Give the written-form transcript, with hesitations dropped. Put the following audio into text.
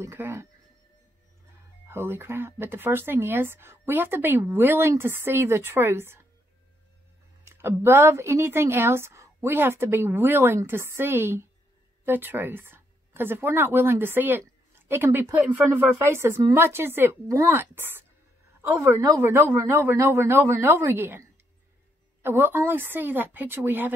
Holy crap. Holy crap. But the first thing is, we have to be willing to see the truth. Above anything else, we have to be willing to see the truth. Because if we're not willing to see it, it can be put in front of our face as much as it wants. Over and over and over and over and over and over and over again. And we'll only see that picture we have.